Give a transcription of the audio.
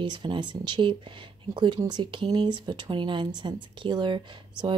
For nice and cheap, including zucchinis for 29 cents a kilo. So I